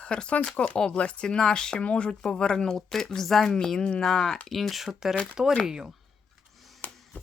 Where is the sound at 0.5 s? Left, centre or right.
Left.